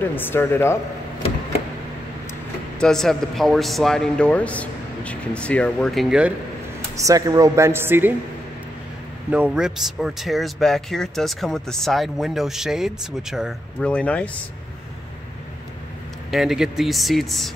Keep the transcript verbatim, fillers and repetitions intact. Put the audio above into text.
And start it up. It does have the power sliding doors, which you can see are working good. Second row bench seating. No rips or tears back here. It does come with the side window shades, which are really nice. And to get these seats